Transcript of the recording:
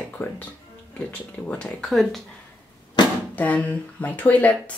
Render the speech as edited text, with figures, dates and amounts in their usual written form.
I could, literally what I could. Then my toilet.